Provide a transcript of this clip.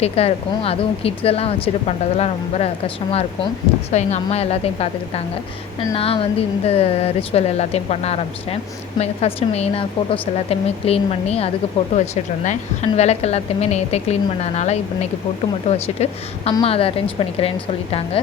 இருக்கும். அதுவும் கிட்ஸ் எல்லாம் வச்சுட்டு பண்ணுறதெல்லாம் ரொம்ப கஷ்டமாக இருக்கும். ஸோ எங்கள் அம்மா எல்லாத்தையும் பார்த்துக்கிட்டாங்க. நான் வந்து இந்த ரிச்சுவல் எல்லாத்தையும் பண்ண ஆரம்பிச்சிட்டேன். ஃபஸ்ட்டு மெயினாக ஃபோட்டோஸ் எல்லாத்தையுமே க்ளீன் பண்ணி அதுக்கு பொட்டு வச்சிட்ருந்தேன். அண்ட் விளக்கு எல்லாத்தையுமே நேற்றே க்ளீன் பண்ணதுனால இப்போ இன்றைக்கி பொட்டு மட்டும் வச்சுட்டு அம்மா அதை அரேஞ்ச் பண்ணிக்கிறேன்னு சொல்லிட்டாங்க.